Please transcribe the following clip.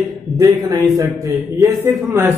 देख नहीं सकते, ये सिर्फ महसूस।